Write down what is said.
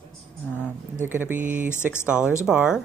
They're going to be $6 a bar.